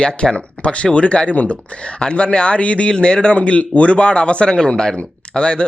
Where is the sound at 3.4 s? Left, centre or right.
Left.